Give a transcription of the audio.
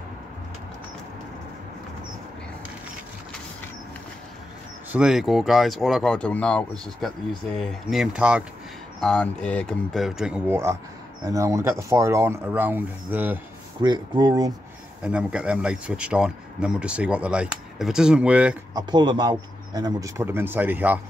So there you go, guys. All I got to do now is just get these name tagged and give them a bit of drinking water. And then I'm going to get the foil on around the grow room, and then we'll get them lights switched on, and then we'll just see what they're like. If it doesn't work, I'll pull them out and then we'll just put them inside of here.